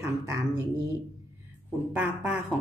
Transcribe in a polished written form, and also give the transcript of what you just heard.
ทำตามอย่างนี้ คุณป้าป้าของ